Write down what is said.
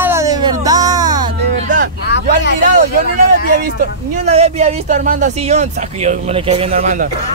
De verdad, de verdad. Yo al mirado, yo ni una vez había visto, ni una vez había visto a Armando así. Yo, saco, yo me le quedé viendo a Armando.